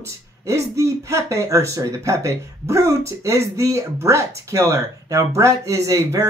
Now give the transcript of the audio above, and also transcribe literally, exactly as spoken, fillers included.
Is the Pepe, or sorry, the Pepe, Brute is the Brett killer. Now, Brett is a very